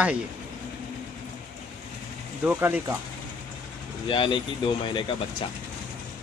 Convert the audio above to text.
है ये दो कली का, यानी कि 2 महीने का बच्चा।